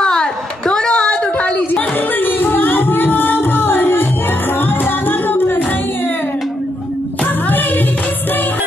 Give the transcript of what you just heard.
दोनों हाथ उठा लीजिए।